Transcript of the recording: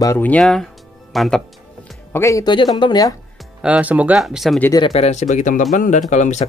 Barunya mantap. Oke, itu aja teman-teman ya. Semoga bisa menjadi referensi bagi teman-teman, dan kalau misalkan